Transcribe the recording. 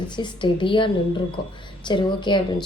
ஸ்டெடியாக நின்றுருக்கும். சரி ஓகே அப்படின்னு.